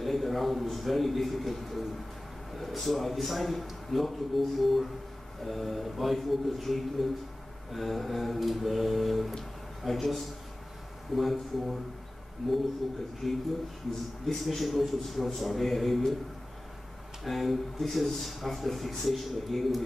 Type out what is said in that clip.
Leg around was very difficult, and so I decided not to go for bifocal treatment, and I just went for monofocal treatment. This patient also is from Saudi Arabia, and this is after fixation again. We